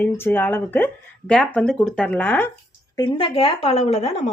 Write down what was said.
Inch அளவுக்கு gap வந்து கொடுத்துர்லாம். இப்போ இந்த கேப் அளவில் தான் நம்ம